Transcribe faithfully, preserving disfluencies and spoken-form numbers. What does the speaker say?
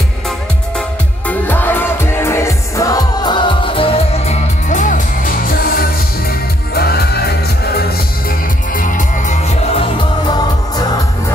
Like there is no other. Touch by touch, you're monotonous.